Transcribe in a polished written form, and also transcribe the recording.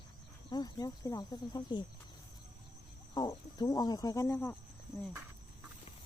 เดี๋ยวพี่น้องไปเป็นข้าวปี เอาถุงออกให้ค่อยกันนะพ่อนี่